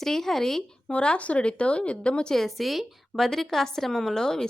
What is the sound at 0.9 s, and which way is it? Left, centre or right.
A woman's voice, left.